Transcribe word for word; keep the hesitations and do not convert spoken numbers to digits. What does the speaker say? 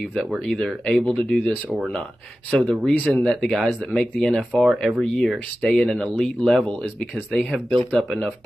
That we're either able to do this or we're not. So the reason that the guys that make the N F R every year stay at an elite level is because they have built up enough